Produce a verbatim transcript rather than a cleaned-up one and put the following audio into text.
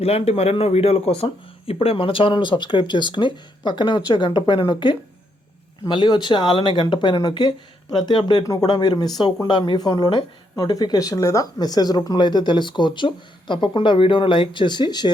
ఇలాంటి మరెన్నో వీడియోల కోసం ఇప్పుడే మన ఛానల్ను సబ్స్క్రైబ్ చేసుకుని పక్కనే వచ్చే గంట పైన నొక్కి, మళ్ళీ వచ్చే ఆలనే గంట పైన నొక్కి ప్రతి అప్డేట్ను కూడా మీరు మిస్ అవ్వకుండా మీ ఫోన్లోనే నోటిఫికేషన్ లేదా మెసేజ్ రూపంలో అయితే తెలుసుకోవచ్చు. తప్పకుండా వీడియోను లైక్ చేసి షేర్.